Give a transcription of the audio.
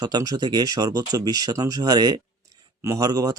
শতাংশ থেকে সর্বোচ্চ 20% হারে মহার্ঘ ভাতা।